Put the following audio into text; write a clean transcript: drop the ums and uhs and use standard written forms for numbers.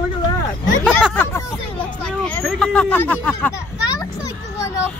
Look at that. That looks like him. Piggy. That looks like the one off.